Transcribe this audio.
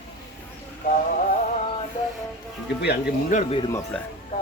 இங்கே போய் அங்கே முன்னாடி போயிடுமாப்ல.